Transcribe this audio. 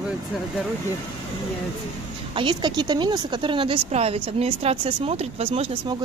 Дороги меняются. А есть какие-то минусы, которые надо исправить? Администрация смотрит, возможно, смогут.